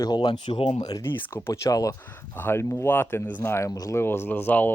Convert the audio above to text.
Його ланцюгом різко почало гальмувати, не знаю, можливо, злизало.